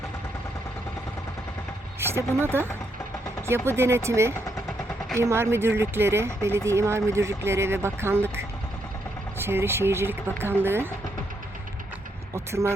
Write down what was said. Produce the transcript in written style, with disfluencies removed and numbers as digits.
İşte buna da yapı denetimi, imar müdürlükleri, belediye imar müdürlükleri ve bakanlık, Çevre Şehircilik Bakanlığı oturma.